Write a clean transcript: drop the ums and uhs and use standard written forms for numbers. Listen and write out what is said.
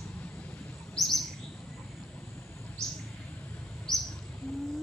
(no speech)